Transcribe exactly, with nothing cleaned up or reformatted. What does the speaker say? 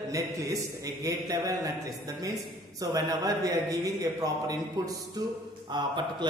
Netlist, a gate level netlist. That means, so whenever we are giving a proper inputs to a particular